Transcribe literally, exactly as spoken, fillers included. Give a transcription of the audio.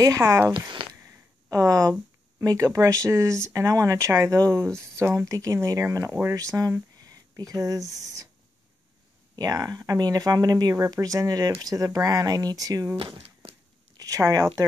They have uh, makeup brushes, and I want to try those. So I'm thinking later I'm going to order some because, yeah, I mean, if I'm going to be a representative to the brand, I need to try out their